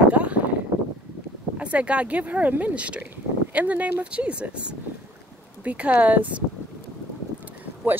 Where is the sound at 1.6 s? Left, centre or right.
Centre.